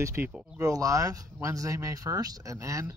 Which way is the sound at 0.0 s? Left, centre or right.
Right.